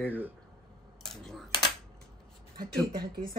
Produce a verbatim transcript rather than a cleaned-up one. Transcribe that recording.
れる。はっきり言ってはっきり。